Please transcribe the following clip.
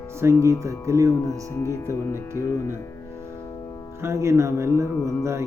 ಸಂಗೀತ ಕಲಿಯೋಣ, ಸಂಗೀತವನ್ನು ಕೇಳೋಣ. ಹಾಗೆ ನಾವೆಲ್ಲರೂ ಒಂದಾಗಿ.